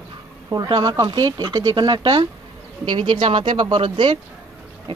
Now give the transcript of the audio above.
ফুলটা আমার কমপ্লিট। এটা যে কোনো একটা বেবিদের জামাতে বা বড়দের।